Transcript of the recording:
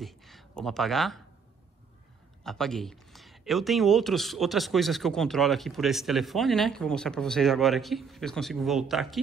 Vamos apagar? Apaguei. Eu tenho outras coisas que eu controlo aqui por esse telefone, né? Que eu vou mostrar pra vocês agora aqui. Deixa eu ver se consigo voltar aqui.